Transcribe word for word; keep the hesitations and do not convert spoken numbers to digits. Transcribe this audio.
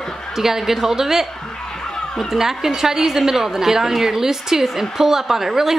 You got a good hold of it? With the napkin, try to use the middle of the napkin. Get on your loose tooth and pull up on it really